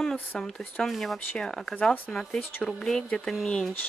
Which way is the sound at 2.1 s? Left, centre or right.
Centre.